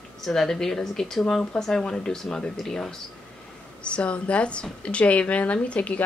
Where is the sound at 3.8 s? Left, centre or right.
Left.